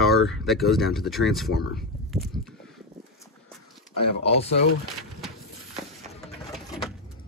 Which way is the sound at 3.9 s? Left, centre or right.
Left.